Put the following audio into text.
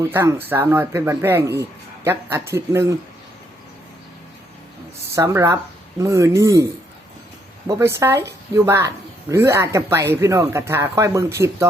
ทั้งสาวน้อยเพชรบ้านแพงอีกจักอาทิตย์หนึ่ง สำหรับมื้อนี้ บ่ไปไส อยู่บ้าน หรืออาจจะไป พี่น้องกะถ่าคอยเบิ่งคลิปต่อ